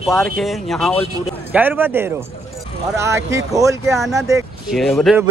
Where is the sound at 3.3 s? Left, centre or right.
Centre.